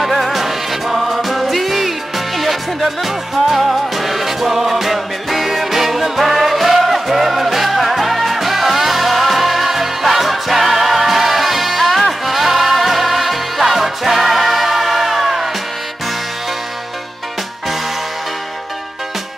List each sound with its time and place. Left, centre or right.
0.0 s music: centre